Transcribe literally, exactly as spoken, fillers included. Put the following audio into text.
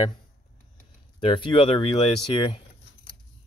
There are a few other relays here.